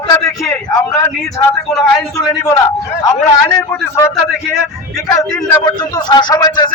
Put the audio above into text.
দেখিয়ে আমরা নিজ হাতে কোনো আইন তুলে নিব না। আমরা আইনের প্রতি শ্রদ্ধা দেখিয়ে বিকাল 3টা পর্যন্ত স্যার সময় চেয়েছে।